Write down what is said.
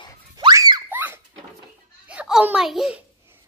Oh my.